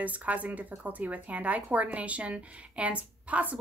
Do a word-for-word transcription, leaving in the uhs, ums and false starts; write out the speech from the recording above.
Causing difficulty with hand-eye coordination and possibly